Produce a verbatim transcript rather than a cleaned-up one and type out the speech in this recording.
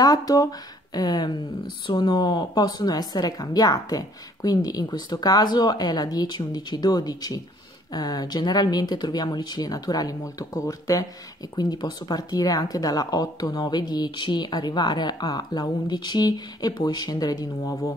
Ehm, sono, possono essere cambiate, quindi in questo caso è la dieci, undici, dodici. Eh, generalmente troviamo le ciglia naturali molto corte e quindi posso partire anche dalla otto, nove, dieci, arrivare alla undici e poi scendere di nuovo.